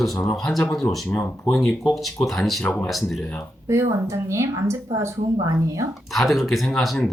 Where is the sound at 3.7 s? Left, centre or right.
Right.